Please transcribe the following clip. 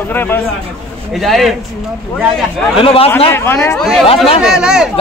चलो बास ना, बास ना।